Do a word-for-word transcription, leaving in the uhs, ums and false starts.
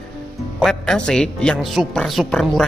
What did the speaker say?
L E D A C yang super super murah.